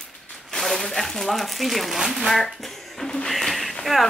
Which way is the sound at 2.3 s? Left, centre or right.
Centre.